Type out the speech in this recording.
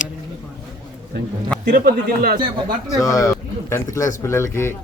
తిరుపతి జిల్లా. So 10th class పిల్లలకి.